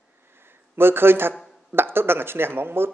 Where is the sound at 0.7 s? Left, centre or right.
Right.